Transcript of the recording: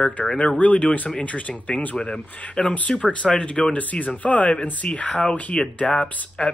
And they're really doing some interesting things with him. And I'm super excited to go into season 5 and see how he adapts at